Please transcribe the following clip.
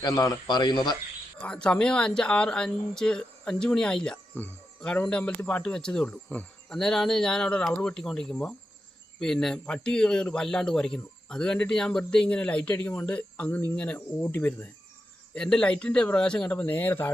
എന്നാണ് പറയുന്നത്. സമയം 5, 6, 5 മണിയായില്ല. കാടമുണ്ടി അമ്പലത്തിൽ പാട്ട് വെച്ചതേ ഉള്ളൂ. അന്നേരമാണ് ഞാൻ അവിടെ റബ്ബർ വെട്ടിക്കൊണ്ടിരിക്കുമ്പോൾ പിന്നെ പട്ടി വല്ലാണ്ട് കുരയ്ക്കുന്നു. അത് കണ്ടിട്ട് ഞാൻ വെറുതെ ഇങ്ങനെ ലൈറ്റ് അടിക്കുമ്പോൾ അങ്ങ് ഇങ്ങനെ ഓട്ടി വരുന്നത്. എന്റെ ലൈറ്റിന്റെ പ്രകാശം കണ്ടപ്പോൾ നേരെ താഴെ.